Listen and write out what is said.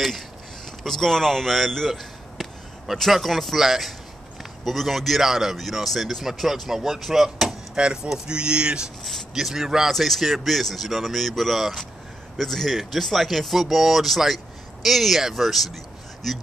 Hey, what's going on, man? Look, my truck on the flat, but we're gonna get out of it. You know what I'm saying? This is my truck, it's my work truck. Had it for a few years. Gets me around, takes care of business, you know what I mean? But listen here, just like in football, just like any adversity, you